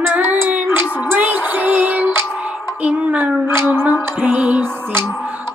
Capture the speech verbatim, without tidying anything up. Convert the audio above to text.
Mind is racing, in my room I'm pacing.